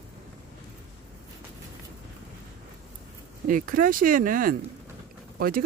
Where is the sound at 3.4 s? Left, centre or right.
Right.